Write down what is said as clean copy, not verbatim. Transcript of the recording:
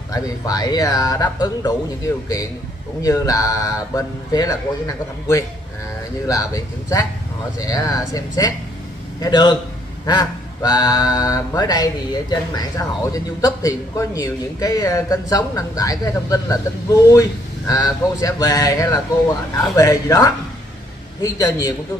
Tại vì phải đáp ứng đủ những cái điều kiện cũng như là bên phía là cơ quan chức năng có thẩm quyền, như là viện kiểm sát, họ sẽ xem xét cái đơn ha. Và mới đây thì trên mạng xã hội, trên YouTube thì cũng có nhiều những cái kênh sóng đăng tải cái thông tin là tin vui, cô sẽ về hay là cô đã về gì đó, khiến cho nhiều cô chú.